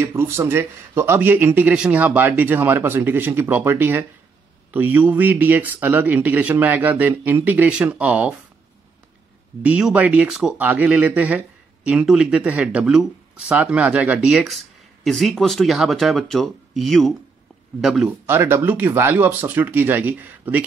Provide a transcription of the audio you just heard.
Proof समझे। तो अब ये इंटीग्रेशन यहां बांट दीजिए, हमारे पास इंटीग्रेशन की प्रॉपर्टी है, तो uv dx अलग इंटीग्रेशन में आएगा, then integration of du by dx को आगे ले लेते हैं, इंटू लिख देते हैं w, साथ में आ जाएगा dx is equals to, यहां बचा है बच्चों u w, और w की वैल्यू आप सब्स्टिट्यूट की जाएगी। तो देखिए।